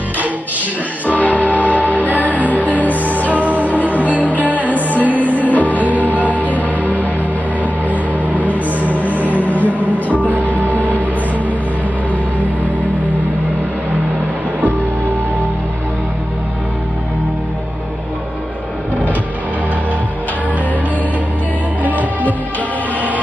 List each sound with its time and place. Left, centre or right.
1.1 s music: left
1.8 s music: right
2.4 s music: left
3.3 s music: right
5.4 s music: left
5.8 s music: right
6.3 s music: left
6.6 s music: right
8.9 s music: left
9.9 s music: right
10.7 s music: left